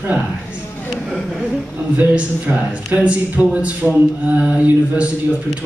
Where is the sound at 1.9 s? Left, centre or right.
Centre.